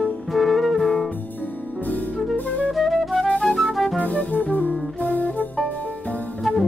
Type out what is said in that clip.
(no speech)